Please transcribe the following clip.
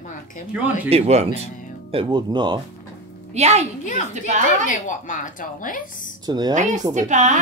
Do you want it? It won't. No. It would not. Yeah, you used to buy. You don't know what my doll is. It's in the iron cupboard.